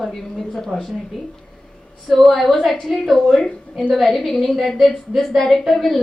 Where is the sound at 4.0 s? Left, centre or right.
Centre.